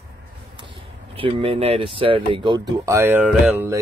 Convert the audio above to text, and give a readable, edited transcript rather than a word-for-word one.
Midnight is Saturday. Go do IRL.